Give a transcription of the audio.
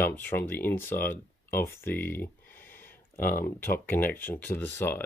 Jumps from the inside of the top connection to the side.